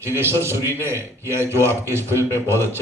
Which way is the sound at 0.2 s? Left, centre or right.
Right.